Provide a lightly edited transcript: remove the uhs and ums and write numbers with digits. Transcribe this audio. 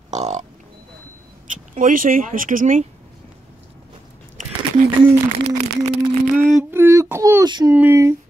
What do you say? Excuse me? You can get a little bit close to me.